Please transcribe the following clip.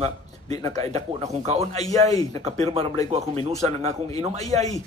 Di nakaidako na akong kaon, ayay, nakapirma ra ko akong minusan ang akong inom, ayay.